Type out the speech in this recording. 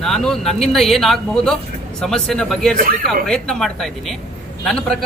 ನಾನು ನನ್ನಿಂದ ಏನಾಗಬಹುದು ಸಮಸ್ಯೆನ ಬಗೆಹರಿಸಲಿಕ್ಕೆ ಆ ಪ್ರಯತ್ನ ಮಾಡ್ತಾ ಇದ್ದೀನಿ. ನನ್ನ ಪ್ರಕಾರ.